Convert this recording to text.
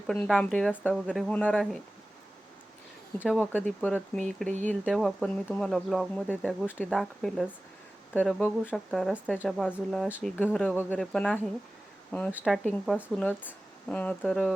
पण डांबरी रस्ता वगैरे होणार आहे. जेव्हा कधी परत मी इकडे येईल तेव्हा पण मी तुम्हाला ब्लॉगमध्ये त्या गोष्टी दाखवेलच. तर बघू शकता रस्त्याच्या बाजूला अशी घरं वगैरे पण आहे स्टार्टिंगपासूनच. तर.